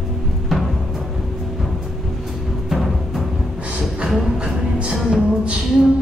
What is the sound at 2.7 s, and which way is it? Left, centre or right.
Music, centre.